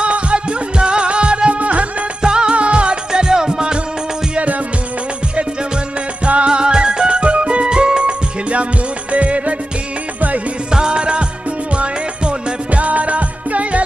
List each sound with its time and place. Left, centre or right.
0.0 s music: right
2.2 s music: right
5.3 s music: right
10.7 s music: right